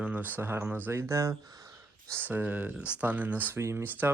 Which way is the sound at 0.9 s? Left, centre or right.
Right.